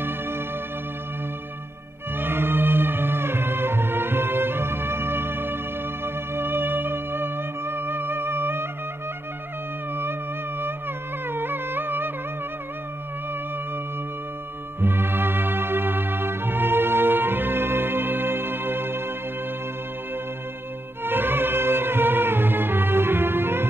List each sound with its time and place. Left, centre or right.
2.1 s music: right
11.2 s music: right
14.8 s music: right
21.0 s music: right